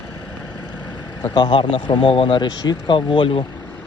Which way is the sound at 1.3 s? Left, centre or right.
Left.